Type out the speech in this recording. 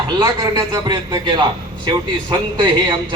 हल्ला करण्याचा प्रयत्न केला. शेवटी संत हे आमच्या.